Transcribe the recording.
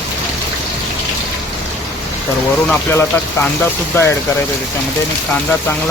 तर वरून आपल्याला आता कांदासुद्धा ॲड करायचा आहे त्याच्यामध्ये आणि कांदा चांगला.